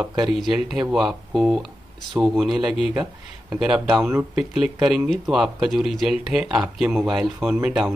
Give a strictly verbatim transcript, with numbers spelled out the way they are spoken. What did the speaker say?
आपका रिजल्ट है वो आपको शो होने लगेगा। अगर आप डाउनलोड पे क्लिक करेंगे तो आपका जो रिजल्ट है आपके मोबाइल फ़ोन में डाउनलोड।